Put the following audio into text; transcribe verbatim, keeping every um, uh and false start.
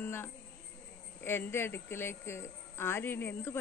എന്റെ അടുക്കിലേക്ക് ആരിനി എന്ത്.